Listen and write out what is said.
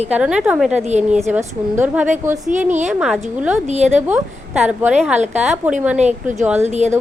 কারণে টমেটো দিয়ে নিয়েছে। এবার সুন্দরভাবে কষিয়ে নিয়ে মাছগুলো দিয়ে দেবো। তারপরে হালকা পরিমাণে একটু জল দিয়ে দেবো।